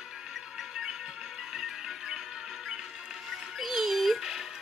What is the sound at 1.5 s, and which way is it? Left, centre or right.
Music, centre.